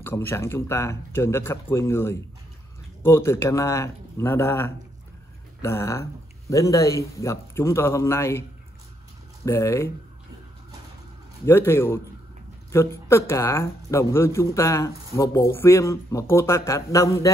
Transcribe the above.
Cộng sản chúng ta trên đất khách quê người. Cô từ Canada đã đến đây gặp chúng tôi hôm nay để giới thiệu cho tất cả đồng hương chúng ta một bộ phim mà cô ta cả đông.